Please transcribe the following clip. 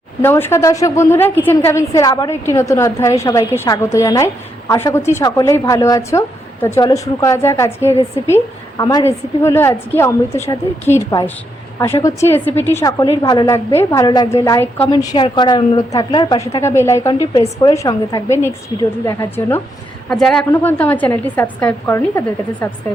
নমস্কার দর্শক বন্ধুরা, কিচেন কামিংসের আবারও একটি নতুন অধ্যায়ে সবাইকে স্বাগত জানাই। আশা করছি সকলেই ভালো আছো। তো চলো শুরু করা যাক আজকের রেসিপি। আমার রেসিপি হলো আজকে অমৃত স্বাদের ক্ষীর পায়েস। আশা করছি রেসিপিটি সকলের ভালো লাগবে। ভালো লাগলে like, comment, share করার অনুরোধ থাকলো। আর পাশে থাকা বেল আইকনটি প্রেস করে সঙ্গে থাকবে নেক্সট ভিডিওটি দেখার জন্য। আর যারা এখনও পর্যন্ত আমার চ্যানেলটি সাবস্ক্রাইব করনি, তাদের কাছে সাবস্ক্রাইব।